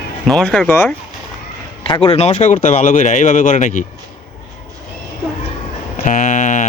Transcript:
নমস্কার কর ঠাকুরের, নমস্কার করতে হয় ভালো করে, এইভাবে করে নাকি? হ্যাঁ।